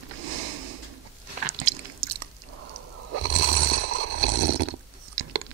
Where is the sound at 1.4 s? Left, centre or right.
Right.